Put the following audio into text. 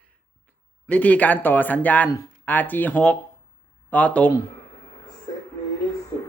วิธีการต่อสัญญาณ RG6 ต่อตรง เซตนี้นี่สุด